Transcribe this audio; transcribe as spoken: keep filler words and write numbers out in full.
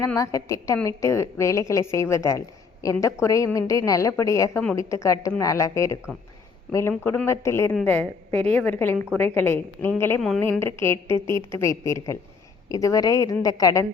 கவனமாக திட்டமிட்டு வேலைகளை செய்வதால் எந்த குறையுமின்றி நல்லபடியாக முடித்து காட்டும் நாளாக இருக்கும். மேலும் குடும்பத்தில் இருந்த பெரியவர்களின் குறைகளை நீங்களே முன்னின்று கேட்டு தீர்த்து வைப்பீர்கள். இதுவரை இருந்த கடன்.